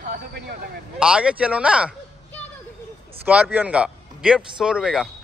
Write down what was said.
आगे चलो ना। स्कॉर्पियन का गिफ्ट 100 रुपए का।